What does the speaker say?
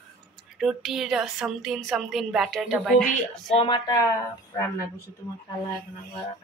রুটির something something ব্যাটারটা খুবই কম আটা রান্না করছে তোমার খালা, এখন আবার।